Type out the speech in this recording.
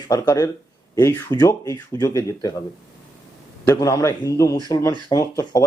সরকারের এই সুযোগ, এই সুযোগে যেতে হবে। দেখুন, আমরা হিন্দু মুসলমান সমস্ত সবাই।